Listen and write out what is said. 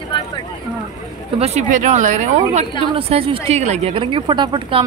हाँ। तो बस ये फेरे होने लग रहे हैं। और बाकी तो मतलब सहज ठीक लग गया करेंगे, फटाफट काम।